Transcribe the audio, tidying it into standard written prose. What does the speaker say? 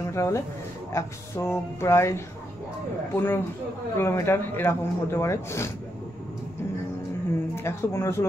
হলে 100 প্রায় 15 কিলোমিটার এরকম হতে পারে। 115-16।